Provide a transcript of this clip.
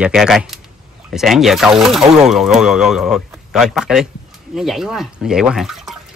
Giờ kia coi. Sáng giờ câu ôi ôi ôi ôi ôi ôi ôi. Rồi bắt cái đi. Nó dậy quá. Nó dậy quá hả?